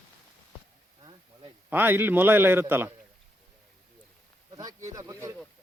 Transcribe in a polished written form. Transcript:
ಹಾಂ, ಇಲ್ಲಿ ಮೊಲ ಎಲ್ಲ ಇರುತ್ತಲ್ಲ.